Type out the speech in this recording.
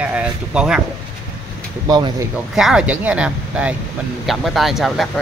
Trục bô ha. Trục bô này thì còn khá là chuẩn nha anh em. Đây mình cầm cái tay sao lắc.